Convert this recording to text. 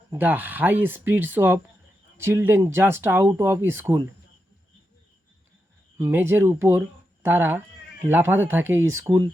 The high spirits of children just out of school. মেঝের উপর তারা লাফাতে থাকে স্কুল।